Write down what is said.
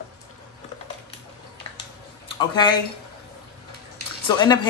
Okay? So in the